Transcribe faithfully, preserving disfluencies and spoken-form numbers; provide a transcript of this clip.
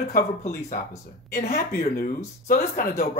Undercover police officer. In happier news, so this kind of dope.